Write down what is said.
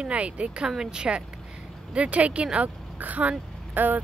Night they come and check. They're taking a